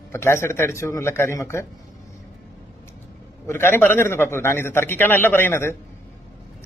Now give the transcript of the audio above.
ഇപ്പൊ ക്ലാസ് എടുത്തടിച്ചു എന്നുള്ള കാര്യമൊക്കെ ഒരു കാര്യം പറഞ്ഞിരുന്നു പപ്പു. ഞാനിത് തർക്കിക്കാനല്ല പറയുന്നത്.